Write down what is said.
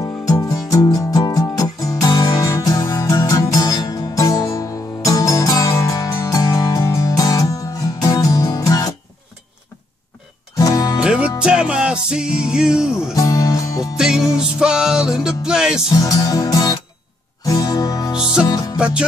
Every time I see you, well, things fall into place. Something about your